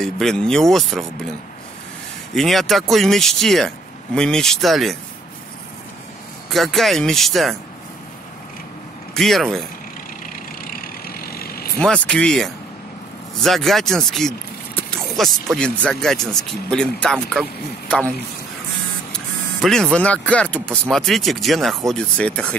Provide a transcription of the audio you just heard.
Блин, не остров, блин. И не о такой мечте мы мечтали. Какая мечта? Первая. В Москве. Загатинский, господи, Загатинский, блин, там, как, там... Блин, вы на карту посмотрите, где находится эта хрень.